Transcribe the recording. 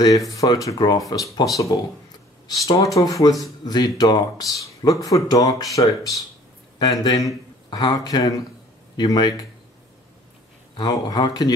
Their photograph as possible. Start off with the darks. Look for dark shapes, and then how can you